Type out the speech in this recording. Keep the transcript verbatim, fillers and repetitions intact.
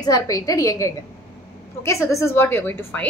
Are painted எங்கெங்க. Okay, so this is what we are going to find.